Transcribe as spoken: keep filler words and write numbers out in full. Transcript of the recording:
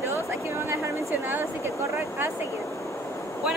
Aquí me van a dejar mencionado, así que corran a seguir. Bueno.